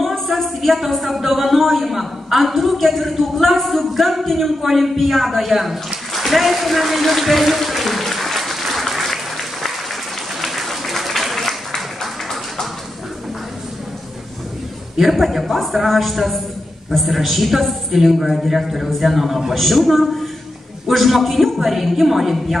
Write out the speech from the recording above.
Pirmosios vietos apdovanojimą antrų ketvirtų klasių gamtininkų olimpiadoje. Sveikiname jus, berniukai! Ir padėkos raštas, pasirašytas stilingojo direktoriaus Zenono Pošiūno už mokinių parengimą olimpiadoje.